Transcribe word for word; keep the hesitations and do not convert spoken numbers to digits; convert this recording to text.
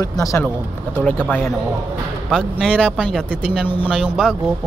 Na sa loob. Katulad kabayan, oo. Pag nahirapan ka, titingnan mo muna yung bago.